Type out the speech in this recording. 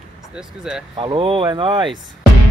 Se Deus quiser. Falou, é nóis!